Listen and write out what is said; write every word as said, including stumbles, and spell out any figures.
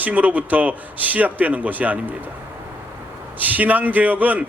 심으로부터 시작되는 것이 아닙니다. 신앙개혁은